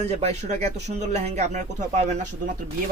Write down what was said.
যে 2200 টাকা এত সুন্দর লেহেঙ্গা আপনারা কোথাও পাবেন না, শুধুমাত্র বিয়ে।